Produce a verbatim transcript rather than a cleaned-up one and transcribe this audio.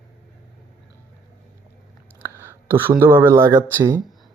তো সুন্দরভাবে লাগাচ্ছি।